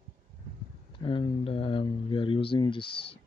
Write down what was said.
And we are using this.